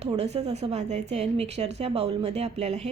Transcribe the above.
थोडंसंच असं भाजायचं आहे आणि मिक्सरच्या बाउलमध्ये आपल्याला हे.